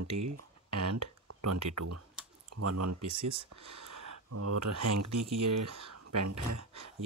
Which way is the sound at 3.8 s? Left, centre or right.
Right.